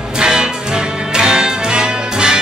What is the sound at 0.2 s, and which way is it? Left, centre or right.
Music, centre.